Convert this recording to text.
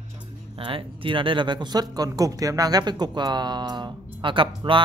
Đấy, thì là đây là về công suất, còn cục thì em đang ghép cái cục cặp loa.